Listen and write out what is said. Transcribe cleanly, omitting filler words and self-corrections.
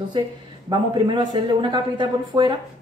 Entonces vamos primero a hacerle una capita por fuera.